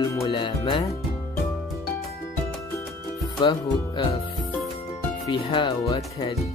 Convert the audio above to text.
الملامة فيها.